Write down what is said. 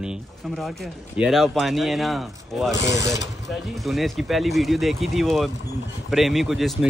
कमरा क्या यार वो पानी है ना वो आगे इधर। तूने इसकी पहली वीडियो देखी थी वो प्रेमी को जिसमें।